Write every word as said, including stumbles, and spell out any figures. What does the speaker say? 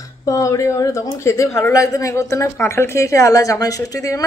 বাবারে বাবারে, তখন খেতে ভালো লাগতো না, এ করতো না, কাঁঠাল খেয়ে খেয়ে আলা জামাই ষষ্ঠী দিয়ে।